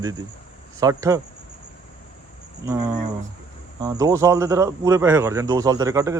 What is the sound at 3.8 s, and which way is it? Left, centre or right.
Speech, centre.